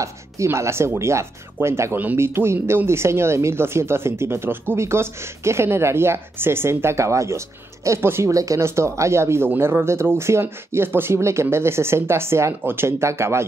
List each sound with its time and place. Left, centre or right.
0.0 s speech: right